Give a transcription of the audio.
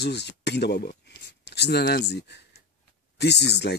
Zvichipinda baba, zvinananzi this is like.